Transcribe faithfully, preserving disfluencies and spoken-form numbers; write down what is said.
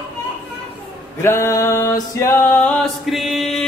Gracias, Cristo.